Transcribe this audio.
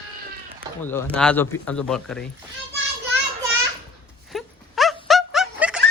હું જો આ જો, આમ જો બળ કરે.